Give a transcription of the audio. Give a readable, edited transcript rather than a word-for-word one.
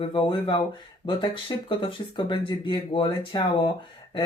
Wywoływał, bo tak szybko to wszystko będzie biegło, leciało.